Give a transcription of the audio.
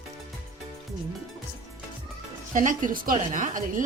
ಚೆನ್ನಾಗಿ ತಿರ್ಸ್ಕೊಳ್ಳೋಣ. ಅದು ಇಲ್ಲ.